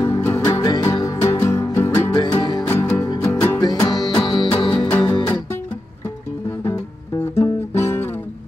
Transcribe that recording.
Repent, repent, repent.